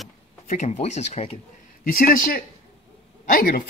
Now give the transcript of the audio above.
Freaking voice is cracking. You see this shit? I ain't gonna.